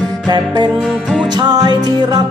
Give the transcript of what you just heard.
แต่เป็นผู้ชายที่รัก